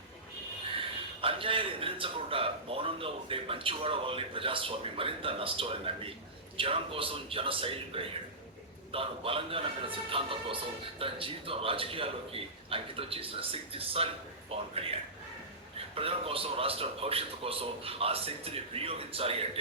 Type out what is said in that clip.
అన్యాయాన్ని ఎదిరించకుండా మౌనంగా ఉండే మంచివాళ్ల వల్లనే ప్రజాస్వామ్యం మరింత నష్టమని నమ్మి జనం కోసం జన సైనికుడయ్యాడు. తాను బలంగా నమ్మిన సిద్ధాంతం కోసం తన జీవితం రాజకీయాల్లోకి అంకితం చేసిన శక్తిశాలి పవన్ కళ్యాణ్. ప్రజల కోసం, రాష్ట్ర భవిష్యత్తు కోసం ఆ శక్తిని వినియోగించాలి అంటే.